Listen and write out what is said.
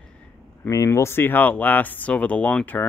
I mean, we'll see how it lasts over the long term.